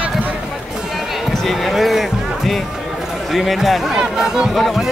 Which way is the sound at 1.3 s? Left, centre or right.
Centre.